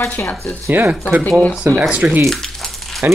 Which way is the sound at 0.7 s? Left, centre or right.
Right.